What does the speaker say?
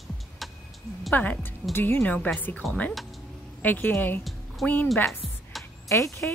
But do you know Bessie Coleman, aka Queen Bess, aka